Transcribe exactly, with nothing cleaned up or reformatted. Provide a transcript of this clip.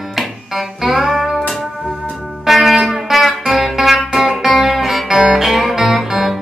(no speech)